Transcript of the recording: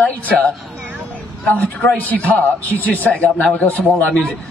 Later, after Gracie Park, she's just setting up now, we've got some more live music.